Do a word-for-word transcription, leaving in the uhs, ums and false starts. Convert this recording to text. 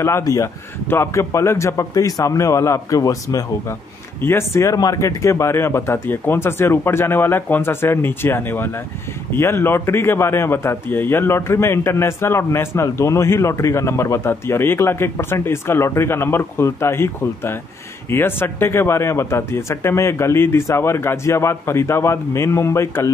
चला दिया तो आपके पलक झपकते ही सामने वाला आपके वश में होगा। यह शेयर मार्केट के बारे में बताती है, कौन सा शेयर ऊपर जाने वाला है, कौन सा शेयर नीचे आने वाला है। यह लॉटरी के बारे में बताती है। यह लॉटरी में इंटरनेशनल और नेशनल दोनों ही लॉटरी का नंबर बताती है और एक लाख एक परसेंट इसका लॉटरी का नंबर खुलता ही खुलता है। यह सट्टे के बारे में बताती है। सट्टे में यह गली, दिसावर, गाजियाबाद, फरीदाबाद, मेन मुंबई, कल्याण।